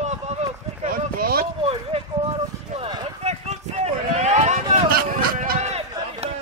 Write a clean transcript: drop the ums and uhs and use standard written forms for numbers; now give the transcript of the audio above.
Pavel Smirka, Pojď, pojď. Souboj, dvě kola do cíle. Pojďte, kluci!